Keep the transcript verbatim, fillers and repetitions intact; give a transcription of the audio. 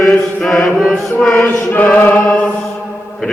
Chryste, usłysz nas.